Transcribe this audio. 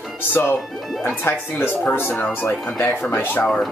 So I'm texting this person and I was like, I'm back from my shower.